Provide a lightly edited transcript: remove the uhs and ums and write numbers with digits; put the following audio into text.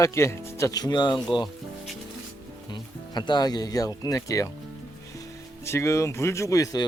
할게 진짜 중요한 거 간단하게 얘기하고 끝낼게요. 지금 물 주고 있어요.